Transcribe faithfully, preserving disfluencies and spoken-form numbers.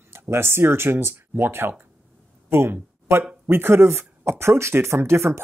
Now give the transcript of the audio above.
Less sea urchins, more kelp. Boom. But we could have approached it from different